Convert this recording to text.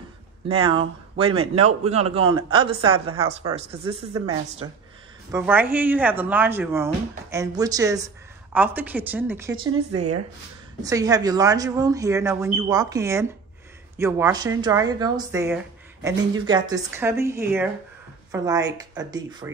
Now, wait a minute. Nope, we're going to go on the other side of the house first because this is the master. But right here you have the laundry room, and which is off the kitchen. The kitchen is there. So you have your laundry room here. Now, when you walk in, your washer and dryer goes there. And then you've got this cubby here for like a deep freezer.